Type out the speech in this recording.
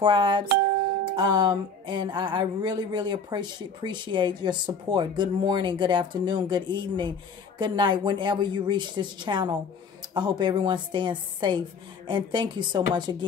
And I really, really appreciate your support. Good morning, good afternoon, good evening, good night, whenever you reach this channel. I hope everyone's staying safe. And thank you so much again.